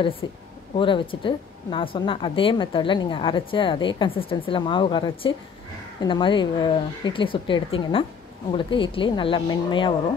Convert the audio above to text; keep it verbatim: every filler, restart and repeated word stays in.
அரிசி ஊற வச்சுட்டு நான் சொன்ன அதே மெத்தடில் நீங்கள் அரைச்சி அதே கன்சிஸ்டன்சியில் மாவு அரைச்சி இந்த மாதிரி இட்லி சுட்டு எடுத்திங்கன்னா உங்களுக்கு இட்லி நல்லா மென்மையாக வரும்.